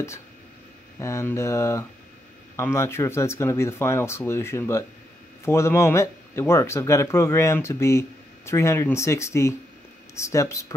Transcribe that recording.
And I'm not sure if that's going to be the final solution, but for the moment, it works. I've got it programmed to be 360 steps per